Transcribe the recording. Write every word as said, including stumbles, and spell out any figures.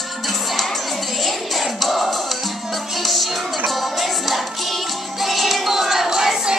They settle, they in their bowl. But fish in the bowl is lucky. They in for a worse.